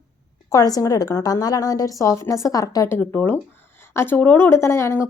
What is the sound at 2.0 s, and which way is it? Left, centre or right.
Speech, left.